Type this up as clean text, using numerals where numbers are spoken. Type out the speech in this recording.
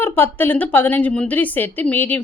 ஒரு 10லேருந்து 15 முந்திரி சேர்த்து மீடியம்.